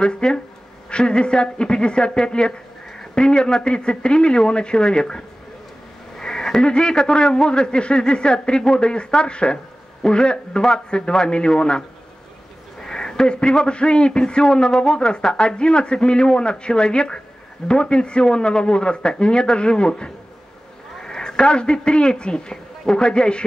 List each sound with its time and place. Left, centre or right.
0.0 s a man's voice: left
12.8 s a man's voice: centre